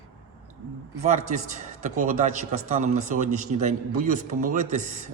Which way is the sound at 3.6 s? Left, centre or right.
Right.